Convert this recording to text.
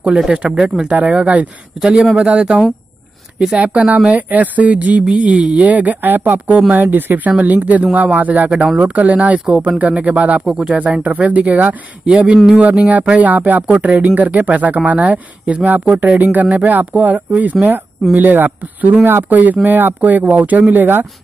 आपको latest update मिलता रहेगा गाइस। तो चलिए मैं बता देता हूँ, इस ऐप का नाम है SGBE। ये ऐप आपको मैं डिस्क्रिप्शन में लिंक दे दूंगा, वहां से जाकर डाउनलोड कर लेना। इसको ओपन करने के बाद आपको कुछ ऐसा इंटरफेस दिखेगा। ये अभी new earning app है, यहाँ पे आपको ट्रेडिंग करके पैसा कमाना है। इसमें आपको ट्रेडिंग करने पे आपको इसमें मिलेगा, शुरू में आपको इसमें आपको एक वाउचर मिलेगा।